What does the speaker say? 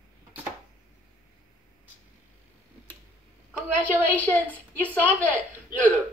Congratulations! You solved it! Yeah.